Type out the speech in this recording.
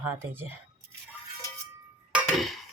ভাত এই যে।